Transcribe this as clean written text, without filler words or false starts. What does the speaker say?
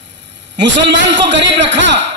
मुसलमान को गरीब रखा।